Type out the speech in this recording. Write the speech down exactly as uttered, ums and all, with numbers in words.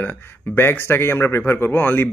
না, ব্যাগসটাকেই আমরা প্রেফার করবো অনলি।